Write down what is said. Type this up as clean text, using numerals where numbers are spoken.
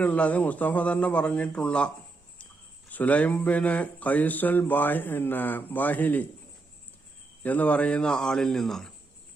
ഉള്ളത് മുസ്തഫ തന്നെ പറഞ്ഞിട്ടുള്ള സുലൈം ബിൻ ഖൈസൽ ബാഹിലി എന്ന് പറയുന്ന ആളിൽ നിന്നാണ്.